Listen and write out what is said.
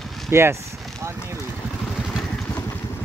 Yes. Anil.